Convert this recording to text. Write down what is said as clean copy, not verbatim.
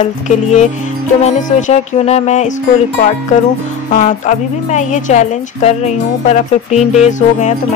Health के लिए। तो मैंने सोचा क्यों ना मैं इसको रिकॉर्ड करूं। तो अभी भी मैं ये चैलेंज कर रही हूँ, पर अब 15 डेज़ हो गए हैं तो।